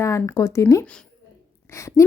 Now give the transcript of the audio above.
ಅನ್ಕೋತೀನಿ.